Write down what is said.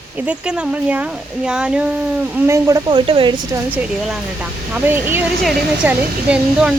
ഇതൊക്കെ നമ്മൾ ഞാനും ഉമ്മയും കൂടെ പോയിട്ട് മേടിച്ചിട്ട് വന്ന ചെടികളാണ് കേട്ടോ. അപ്പോൾ ഈ ഒരു ചെടി എന്ന് വെച്ചാൽ ഇതെന്തുകൊണ്ടാണ്